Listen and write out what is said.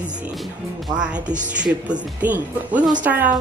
Why this trip was a thing. We're gonna start off.